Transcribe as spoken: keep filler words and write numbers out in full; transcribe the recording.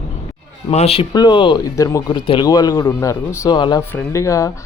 మా షిప్లో ఇద్దరు ముగ్గురు తెలుగు వాళ్ళు కూడా ఉన్నారు. సో అలా ఫ్రెండ్లీగా.